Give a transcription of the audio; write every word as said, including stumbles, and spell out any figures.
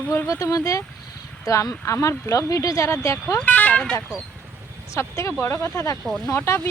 বলবো তোমাদের? তো আমার ব্লগ ভিডিও যারা দেখো তারা দেখো, সব থেকে বড় কথা দেখো নটা।